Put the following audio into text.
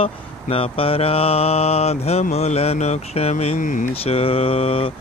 నపరాధములను క్షమించు.